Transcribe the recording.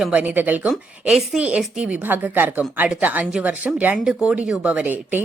വനിതകൾക്കും SC ST വിഭാഗക്കാർക്കും അടുത്ത 5 വർഷം 2 കോടി രൂപ വരെ.